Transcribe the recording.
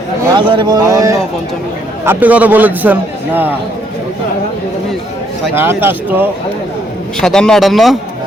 বাজারে বলে। আপনি কত বলে দিচ্ছেন? না, 57। 57, 58।